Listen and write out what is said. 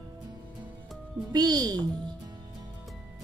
B.